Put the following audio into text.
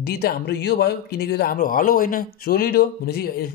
D त हाम्रो यो भयो, किनकि यो त हाम्रो हलो होइन, सोलिड हो। भनेपछि।